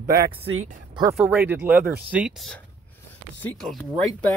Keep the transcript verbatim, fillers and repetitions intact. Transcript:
Back seat, perforated leather seats. Seat goes right back.